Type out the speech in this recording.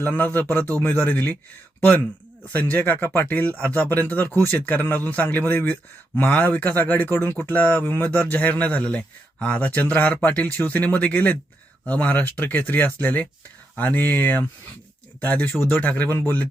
पाटलांनाच परत उमेदवारी दिली. पण संजय काका पाटील आतापर्यंत तर खुश आहेत, कारण अजून सांगलीमध्ये महाविकास आघाडीकडून कुठला उमेदवार जाहीर नाही झालेला आहे. हा, आता चंद्रहार पाटील शिवसेनेमध्ये गेलेत, महाराष्ट्र केसरी असलेले, आणि त्या दिवशी उद्धव ठाकरे पण बोलले.